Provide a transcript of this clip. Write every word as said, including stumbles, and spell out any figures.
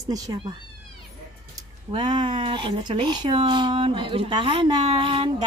Na siya ba? Wow, congratulations! Bagong tahanan.